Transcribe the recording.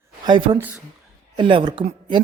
Hi friends, എല്ലാവർക്കും N.